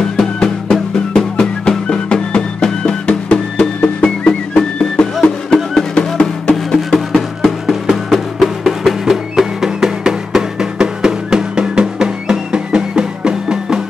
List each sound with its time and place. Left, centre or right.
0.2 s music: centre
6.5 s music: centre